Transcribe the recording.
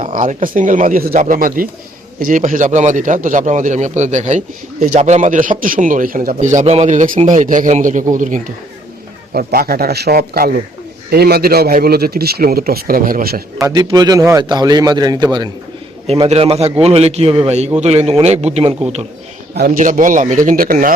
আর একটা সিঙ্গেল মাদি আছে জাবরা মাদি, এই যে এই পাশে জাবরা মাদিটা, তো জাবরা মাদির আমি আপনাদের দেখাই। এই জাবরা মাদিটা সবচেয়ে সুন্দর এখানে। এই জাবরা মাদিটা দেখছেন ভাই, দেখার মতো একটা কবুতর কিন্তু, আর পাখা টাকা সব কালো। এই মাদিটাও ভাই বললো যে 30 কিলো মতো টস করা ভাইয়ের বাসায়। মাদি প্রয়োজন হয় তাহলে এই মাদিটা নিতে পারেন। এই মাদিটার মাথা গোল হলে কি হবে ভাই, এই কবুতর কিন্তু অনেক বুদ্ধিমান কবুতর। আর আমি যেটা বললাম এটা কিন্তু একটা না।